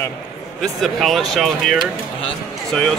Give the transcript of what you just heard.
This is a pellet shell here. So you'll